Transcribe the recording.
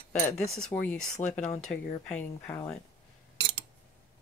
But this is where you slip it onto your painting palette.